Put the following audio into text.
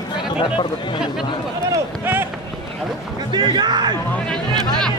Rekor.